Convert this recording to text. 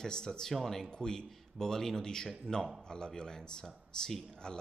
Manifestazione in cui Bovalino dice no alla violenza, sì alla